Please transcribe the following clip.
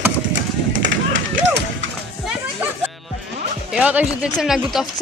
Jo, takže teď jsem na Gutovce.